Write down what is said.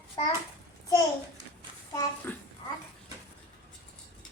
5, 6, 7, 8.